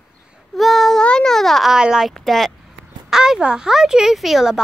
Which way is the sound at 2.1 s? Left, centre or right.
Centre.